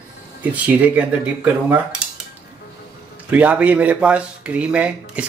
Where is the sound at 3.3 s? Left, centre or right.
Centre.